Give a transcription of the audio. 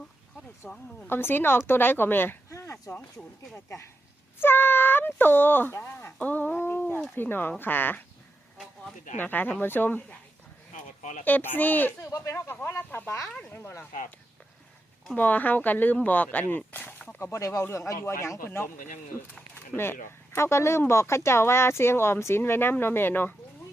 เขาได้20,000 ออมสินออกตัวใดก่อนแม่ 520ที่ว่าจ้ะ สามตัว จ้า โอ้พี่น้องค่ะ นะคะท่านผู้ชม FC ซื้อบ่เป็นเฮาก็ขอรัฐบาลแม่นบ่ล่ะ ครับ บอเฮาก็ลืมบอกอัน เฮาก็บ่ได้เว้าเรื่องอายุอาหยังเพิ่นเนาะ ผมก็ยัง แม่ เฮาก็ลืมบอกเขาเจ้าว่าเสียงออมสินไว้นำเนาะแม่เนาะ